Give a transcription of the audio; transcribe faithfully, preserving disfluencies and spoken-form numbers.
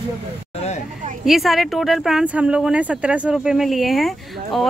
ये सारे total plants हम लोगों ने सत्रह सौ रुपये में लिए हैं। और।